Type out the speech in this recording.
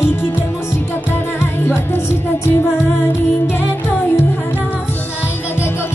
生きても仕方ない。私たちは人間という花。繋いだ手と。